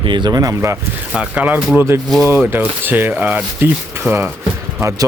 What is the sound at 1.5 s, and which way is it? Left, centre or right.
Rub, right.